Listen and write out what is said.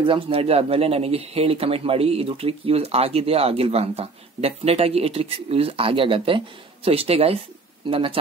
Exams ನಡೆದಾದ್ಮೇಲೆ ನನಗೆ ಹೇಳಿ comment ಮಾಡಿ, ಇದು ಟ್ರಿಕ್ ಯೂಸ್ ಆಗಿದೆ ಆಗಿಲ್ವಾ ಅಂತ. ಡೆಫಿನೆಟ್ ಆಗಿ ಈ ಟ್ರಿಕ್ಸ್ ಯೂಸ್ ಆಗೇ ಆಗತ್ತೆ. ಸೊ ಇಷ್ಟೇ ಗೈಸ್, ನನ್ನ.